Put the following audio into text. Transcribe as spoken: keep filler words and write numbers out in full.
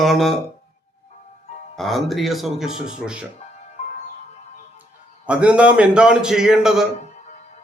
ആണ് ആന്തരിക സൗഖ്യ ശുശ്രൂഷ. അതിന് നാം എന്താണ് ചെയ്യേണ്ടത്?